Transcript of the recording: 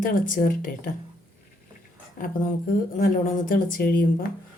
തിളച്ച് വരട്ടെ കേട്ടോ. അപ്പോൾ നമുക്ക് നല്ലോണം ഒന്ന് തിളച്ച് കഴിയുമ്പോൾ.